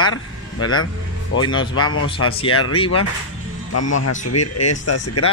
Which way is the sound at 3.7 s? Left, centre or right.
Left.